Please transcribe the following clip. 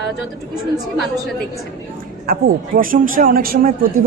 যতটুকু শুনছি মানুষরা দেখছেন। আপু, প্রশংসা অনেক সময় প্রতিভা।